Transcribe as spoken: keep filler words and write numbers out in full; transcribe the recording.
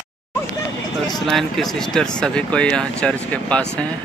Ursuline की sister सभी कोई यहाँ चर्च के पास हैं।